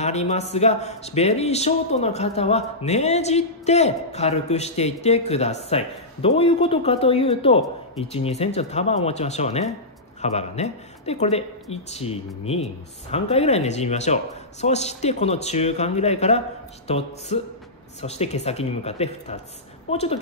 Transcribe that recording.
りますが、 very short の方はねじって軽くしていってください。どういうことかというと、1、2センチの束を持ちましょうね。幅がね。で、これで1、2、3回ぐらいねじりましょう。そしてこの中間ぐらいから1つ、そして毛先に向かって2つ。もうちょっと。